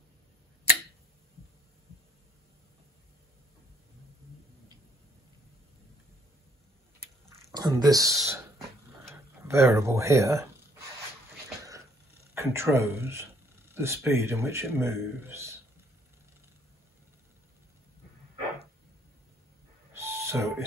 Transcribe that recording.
And this variable here controls the speed in which it moves. So